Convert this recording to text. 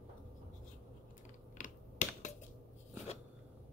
(no speech)